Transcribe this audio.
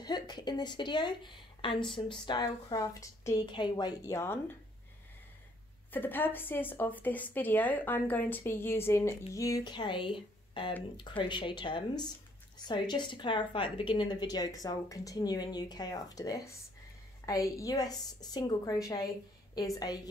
Hook in this video and some Stylecraft DK weight yarn. For the purposes of this video, I'm going to be using UK crochet terms. So just to clarify at the beginning of the video, because I will continue in UK after this, a US single crochet is a